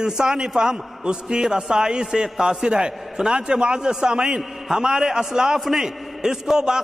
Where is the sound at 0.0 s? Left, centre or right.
Centre.